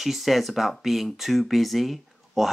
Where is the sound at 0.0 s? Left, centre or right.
Centre.